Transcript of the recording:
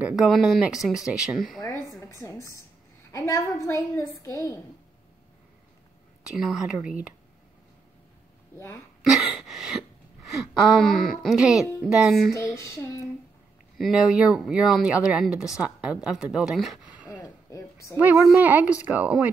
Go into the mixing station. Where is the mixing? I've never played this game. Do you know how to read? Yeah. Okay, then. Station. No, you're on the other end of the building. Oopsies. Wait, where'd my eggs go? Oh, I